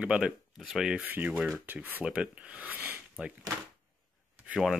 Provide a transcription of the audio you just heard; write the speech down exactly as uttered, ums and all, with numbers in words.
About it this way, if you were to flip it, like if you want to